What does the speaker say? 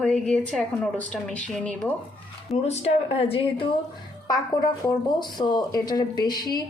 হয়ে গিয়েছে, এখন নুডলসটা মিশিয়ে নিব। নুডলসটা যেহেতু পাকোড়া করব, সো এটার বেশি